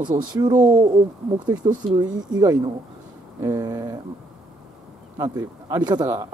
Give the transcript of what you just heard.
その就労を目的とする以外の、なんていうあり方が。